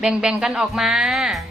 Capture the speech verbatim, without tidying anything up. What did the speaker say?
แบ่งๆกันออกมา